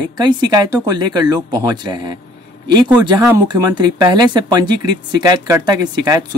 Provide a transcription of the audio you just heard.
कई शिकायतों को लेकर लोग पहुंच रहे हैं। एक ओर जहां मुख्यमंत्री पहले से पंजीकृत शिकायतकर्ता की शिकायत।